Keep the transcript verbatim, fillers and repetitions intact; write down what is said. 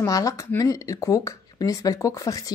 معلق من الكوك. بالنسبة للكوك فاختي.